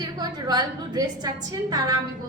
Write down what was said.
এরকম একটা royal blue dress চাচ্ছেন তারা আমি।